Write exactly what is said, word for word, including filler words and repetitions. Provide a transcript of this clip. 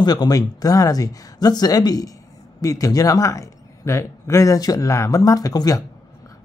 Việc của mình. Thứ hai là gì? Rất dễ bị bị tiểu nhân hãm hại. Đấy, gây ra chuyện là mất mát về công việc.